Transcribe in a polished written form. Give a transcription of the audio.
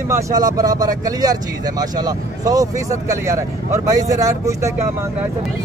माशाल्लाह बराबर है, क्लियर चीज है माशाल्लाह, 100% क्लियर है। और भाई से रेट पूछते हैं क्या मांग रहा है।